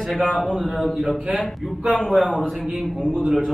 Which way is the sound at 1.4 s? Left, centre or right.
Centre.